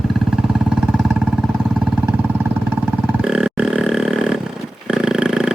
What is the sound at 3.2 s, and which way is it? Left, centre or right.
Burping, centre.